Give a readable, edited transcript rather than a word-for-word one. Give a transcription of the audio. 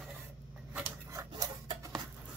(no speech)